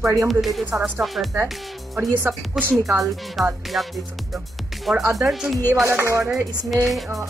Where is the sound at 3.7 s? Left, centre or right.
Centre.